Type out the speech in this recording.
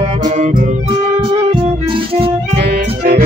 (no speech)